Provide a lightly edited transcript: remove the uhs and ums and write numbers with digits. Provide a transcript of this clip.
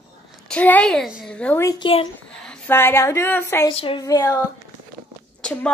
Today is the weekend. Fine, I'll do a face reveal tomorrow.